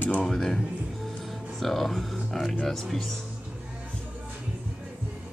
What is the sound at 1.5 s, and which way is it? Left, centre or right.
Speech, centre.